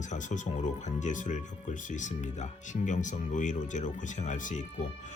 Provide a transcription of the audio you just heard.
소송으로 관재수를 겪을 수 있습니다. 신경성 노이로제로 고생할 수 있고